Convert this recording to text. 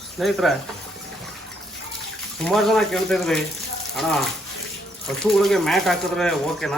ಸ್ನೇಹಿತರೆ, ಸುಮಾರು ಜನ ಕೇಳ್ತಿದ್ರಿ, ಅಣ್ಣ ಹಸುಗಳಿಗೆ ಮ್ಯಾಟ್ ಹಾಕಿದ್ರೆ ಓಕೆನಾ?